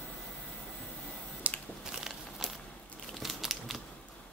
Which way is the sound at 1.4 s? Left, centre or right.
Right.